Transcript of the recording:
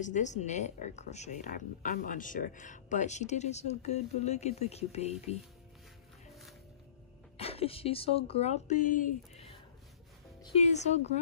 Is this knit or crocheted? I'm unsure, but she did it so good. But look at the cute baby. She's so grumpy. She is so grumpy.